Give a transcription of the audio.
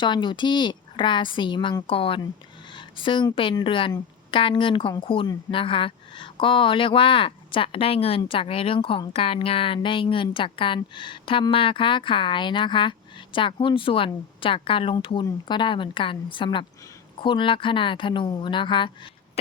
จรอยู่ที่ราศีมังกร ซึ่งเป็นเรือนการเงินของคุณนะคะ ก็เรียกว่าจะได้เงินจากในเรื่องของการงาน ได้เงินจากการทำมาค้าขายนะคะ จากหุ้นส่วนจากการลงทุนก็ได้เหมือนกันสำหรับคนลัคนาธนูนะคะ